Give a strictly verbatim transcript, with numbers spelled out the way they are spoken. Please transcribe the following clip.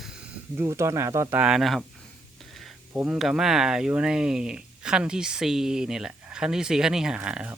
อยู่ต่อหน้าต่อตานะครับ ผมกับมาอยู่ใน ขั้นที่สี่นี่แหละ ขั้นที่สี่ขั้นที่ห้านะครับ